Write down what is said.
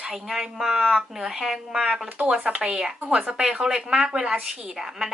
ใช้ง่ายมาก เนื้อแห้งมาก แล้วตัวสเปรย์อะหัวสเปรย์เขาเล็กมากเวลาฉีดอะมัน